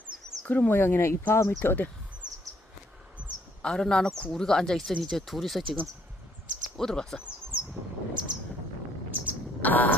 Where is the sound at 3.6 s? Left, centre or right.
Centre.